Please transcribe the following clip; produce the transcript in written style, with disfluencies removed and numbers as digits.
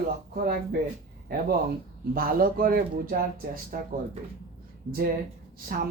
লক্ষ্য রাখবে এবং ভালো করে বোঝার চেষ্টা করবে যে।